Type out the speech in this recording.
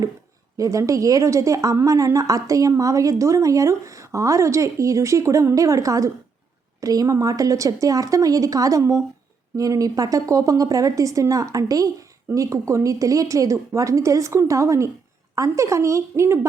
లేదంటే ఏ రోజైతే అమ్మ నాన్న అత్తయ్య మావయ్య దూరం అయ్యారో ఆ రోజే ఈ ఋషి కూడా ఉండేవాడు కాదు. ప్రేమ మాటల్లో చెప్తే అర్థమయ్యేది కాదమ్మో. నేను నీ పట్ల కోపంగా ప్రవర్తిస్తున్నా అంటే నీకు కొన్ని తెలియట్లేదు, వాటిని తెలుసుకుంటావు అని. అంతేకాని నిన్ను.